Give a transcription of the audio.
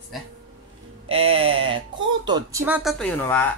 ですね。コート巷というのは、